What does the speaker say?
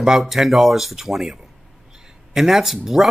About $10 for 20 of them. And that's